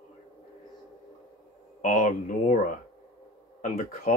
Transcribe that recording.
Oh, Laura. And the